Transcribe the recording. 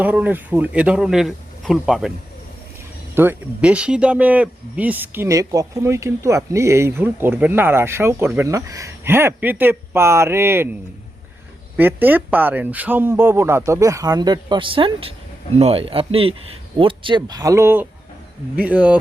ধরনের ফুল, এ ধরনের ফুল পাবেন। তো বেশি দামে বীজ কিনে কখনোই কিন্তু আপনি এই ভুল করবেন না, আর আশাও করবেন না। হ্যাঁ, পেতে পারেন, পেতে পারেন সম্ভাবনা, তবে 100% নয়। আপনি ওর চেয়ে ভালো।